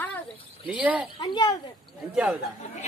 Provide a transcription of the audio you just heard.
நீயே? அஞ்சாவது. அஞ்சாவதா?